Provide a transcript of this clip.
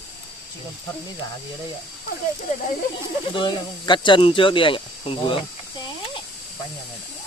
Chị còn thật mới giả gì ở đây ạ? Ok, cứ để đấy đi. Cắt chân trước đi anh ạ, không vướng. Quanh nhà này.